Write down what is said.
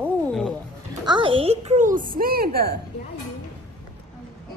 ඔව්. ආ, ඒ ක්‍රූස් නේද?